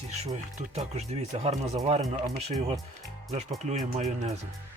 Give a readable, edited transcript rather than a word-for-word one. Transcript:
Ці шви. Тут також, дивіться, гарно заварено, а ми ще його зашпаклюємо майонезом.